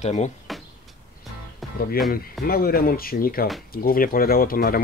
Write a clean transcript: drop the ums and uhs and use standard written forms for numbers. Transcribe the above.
Temu robiłem mały remont silnika. Głównie polegało to na